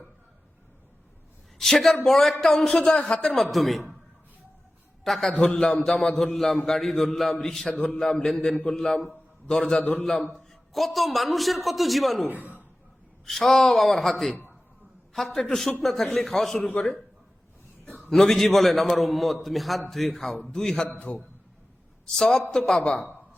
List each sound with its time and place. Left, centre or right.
1.5 s a man's voice: centre
3.4 s a man's voice: centre
5.0 s a man's voice: centre
12.3 s speech: right
13.2 s a man's voice: centre
18.1 s a man's voice: centre
21.1 s a man's voice: left
22.1 s a man's voice: centre